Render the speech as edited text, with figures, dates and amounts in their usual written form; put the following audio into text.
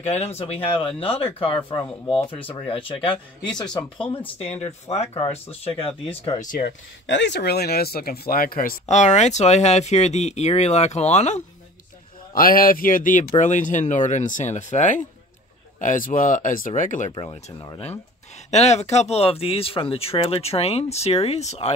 Items, and we have another car from Walthers that we're going to check out. These are some Pullman Standard flat cars. Let's check out these cars here. Now, these are really nice looking flat cars. All right, so I have here the Erie Lackawanna. I have here the Burlington Northern Santa Fe, as well as the regular Burlington Northern. Then I have a couple of these from the Trailer Train series. I